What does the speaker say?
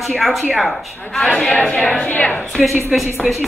Ouchie, ouchie, ouch. Ouchie, ouchie, ouchie, ouch. Squishy, squishy, squishy.